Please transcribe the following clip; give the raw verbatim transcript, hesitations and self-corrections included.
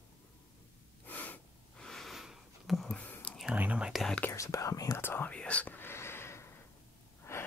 Well, yeah, I know my dad cares about me, that's obvious.